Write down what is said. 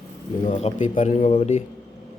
May mga kape pa rin mga buddy.